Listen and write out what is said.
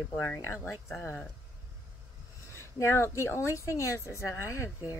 Blurring. I like that. Now, the only thing is that I have very